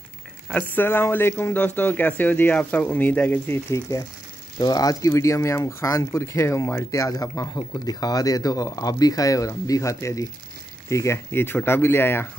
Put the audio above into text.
अस्सलाम वालेकुम दोस्तों, कैसे हो जी आप सब? उम्मीद है कि जी ठीक है। तो आज की वीडियो में हम खानपुर के माल्टे आज आप आपको दिखा रहे हैं, तो आप भी खाए और हम भी खाते हैं जी, ठीक है। ये छोटा भी ले आया।